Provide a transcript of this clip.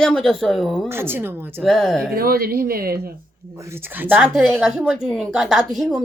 넘어졌어요. 같이 넘어져. 왜? 이렇게 넘어지는 힘에 의해서. 그렇지, 같이. 나한테 애가 힘을 주니까 나도 힘이.